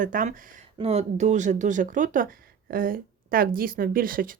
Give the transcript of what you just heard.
Там, ну, дуже-дуже круто. Так, дійсно, більше.